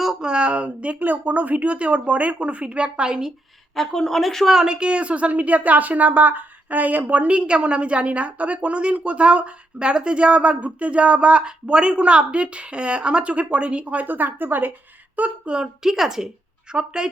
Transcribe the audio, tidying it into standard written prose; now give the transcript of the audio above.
দেখলেও কোনো ভিডিওতে ওর বরের কোনো ফিডব্যাক পাইনি। এখন অনেক সময় অনেকে সোশ্যাল মিডিয়াতে আসে না বা বন্ডিং কেমন আমি জানি না, তবে কোনো দিন কোথাও বেড়াতে যাওয়া বা ঘুরতে যাওয়া বা বরের কোনো আপডেট আমার চোখে পড়েনি, হয়তো থাকতে পারে। তো ঠিক আছে, সবটাই।